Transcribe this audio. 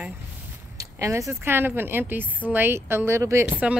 And this is kind of an empty slate a little bit. Some